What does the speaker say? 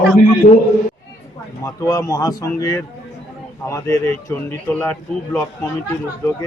মতুয়া মহাসংঘের আমাদের এই চণ্ডীতলা 2 ব্লক কমিটির উদ্যোগে।